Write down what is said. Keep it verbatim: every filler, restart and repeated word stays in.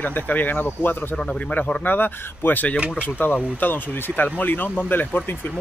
Mirandés, que había ganado cuatro cero en la primera jornada, pues se llevó un resultado abultado en su visita al Molinón, donde el Sporting firmó